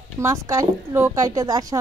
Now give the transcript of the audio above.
মাছ কাটলো, কাইটে আসা।